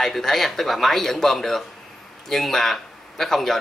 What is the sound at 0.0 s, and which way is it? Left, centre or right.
Speech, centre.